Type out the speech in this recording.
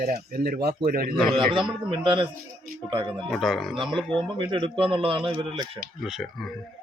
തരാം എന്നൊരു വാക്കുപോലും അവർ അത് നമ്മളിത് മിണ്ടാനെ കൂട്ടാക്കുന്നില്ല. കൂട്ടാക്കുന്നില്ല. നമ്മൾ പോകുമ്പോൾ വീണ്ടും എടുക്കുക എന്നുള്ളതാണ് ഇവരുടെ ലക്ഷ്യം. വിഷയം.